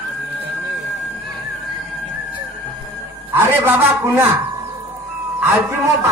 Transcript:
ଆରେ ବାବା କୁନା, ଆଜି ମୋ।